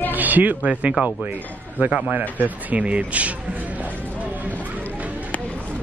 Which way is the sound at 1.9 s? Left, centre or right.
Centre.